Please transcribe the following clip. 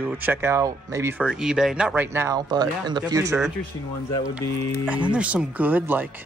Check out maybe for eBay. Not right now, but in the future. The interesting ones that would be. And then there's some good like